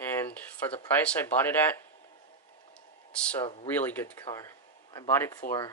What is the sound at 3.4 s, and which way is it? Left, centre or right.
Speech, left.